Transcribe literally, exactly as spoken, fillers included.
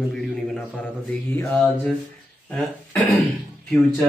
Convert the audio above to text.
Video नहीं बना पा रहा था। देखिए आज फ्यूचर।